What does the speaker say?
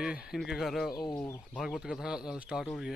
ये इनके घर वो भागवत कथा स्टार्ट हो रही है।